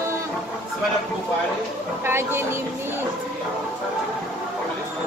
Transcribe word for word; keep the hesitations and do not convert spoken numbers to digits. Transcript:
Si madame poko ale. Pa gen limit.